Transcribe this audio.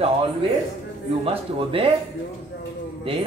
Always you must obey their.